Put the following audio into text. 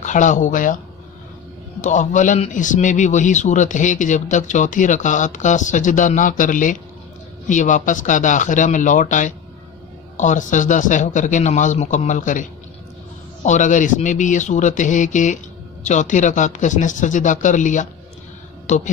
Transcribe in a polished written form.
खड़ा हो गया, तो अव्वलन इसमें भी वही सूरत है कि जब तक चौथी रकात का सजदा ना कर ले ये वापस कादा आखिरा में लौट आए और सजदा सहव करके नमाज मुकम्मल करे। और अगर इसमें भी ये सूरत है कि चौथी रकात का इसने सजदा कर लिया तो फिर।